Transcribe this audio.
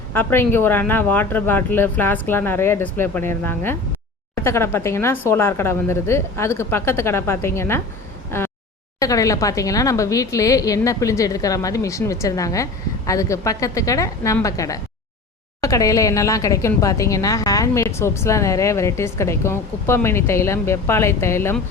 அப்புறம் இங்கே ஒரு அண்ணா வாட்டர் பாட்டிலு, ஃப்ளாஸ்க்லாம் நிறைய டிஸ்பிளே பண்ணியிருந்தாங்க. அடுத்த கடை பார்த்தீங்கன்னா சோலார் கடை வந்துடுது. அதுக்கு பக்கத்து கடை பார்த்தீங்கன்னா, கடையில் பார்த்தீங்கன்னா நம்ம வீட்டிலேயே எண்ணெய் பிழிஞ்சு எடுக்கிற மாதிரி மிஷின் வச்சுருந்தாங்க. அதுக்கு பக்கத்து கடை நம்ம கடை. கடையில் என்னெல்லாம் கிடைக்கும்னு பார்த்தீங்கன்னா ஹேண்ட்மேட் சோப்ஸ்லாம் நிறைய வெரைட்டிஸ் கிடைக்கும். குப்பைமேனி தைலம், வெப்பாலை தைலம்.